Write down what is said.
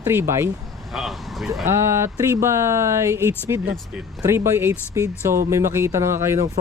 3 by? Oo, 3 3 by 8 speed, no? 8 speed. 3 by 8 speed. So may makikita na nga kayo ng